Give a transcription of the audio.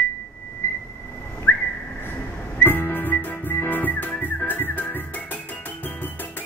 (no speech)